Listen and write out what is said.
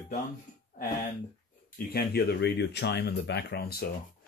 Done, and you can hear the radio chime in the background, so.